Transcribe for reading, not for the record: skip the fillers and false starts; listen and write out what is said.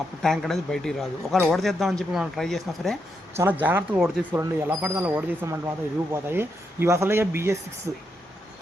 Tank అనేది బయటికి రాదు. ఒకవేళ ఓడతీద్దామని చెప్పి మనం ట్రై చేసినా సరే చాలా జాగ్రత్తగా ఓడ తీసుకోవాలండి. ఎలా పడితే అలా ఓడ తీసామంటే మాత్రం ఇరిగిపోతాయి. ఇవి అసలుగా BS6.